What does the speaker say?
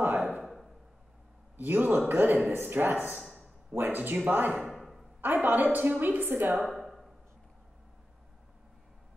5. You look good in this dress. When did you buy it? I bought it 2 weeks ago.